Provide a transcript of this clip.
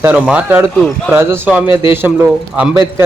తను మాట్లాడుతూ ప్రజాస్వామ్య దేశంలో అంబేద్కర్.